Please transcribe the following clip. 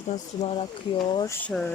Sular akıyor. Şöyle.